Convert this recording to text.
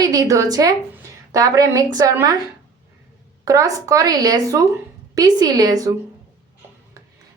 દીધો છે. તો આપણે મિક્સરમાં ક્રશ કરી લેશું, પીસી લેશું.